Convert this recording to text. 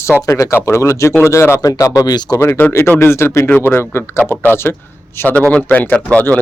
Soft একটা কাপড়, এগুলো যে কোনো জায়গায় rough and tough ভাবে ইউজ করবেন। এটাও ডিজিটাল প্রিন্টের উপরে কাপড়টা আছে, সাথে পাবেন প্যান্ট কাট প্লাজো।